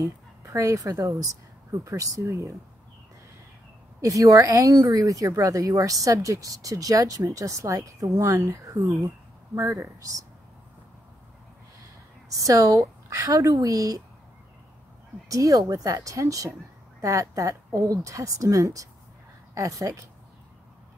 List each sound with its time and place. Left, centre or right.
0.0 s a woman's voice: right
4.0 s speech: right
12.3 s speech: right
15.2 s speech: right